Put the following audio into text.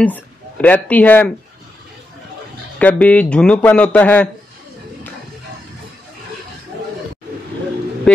रहती है, कभी झुनूपन होता है।